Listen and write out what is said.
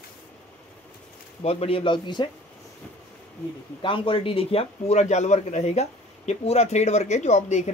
बहुत बढ़िया blouse piece है। ये देखिए काम क्वालिटी देखिए आप, पूरा जाल वर्क रहेगा, ये पूरा थ्रेड वर्क है जो आप देख रहे।